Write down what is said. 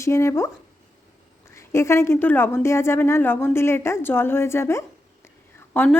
নেব। এখানে কিন্তু লবণ দেওয়া যাবে না, লবণ দিলে এটা জল হয়ে যাবে। অন্য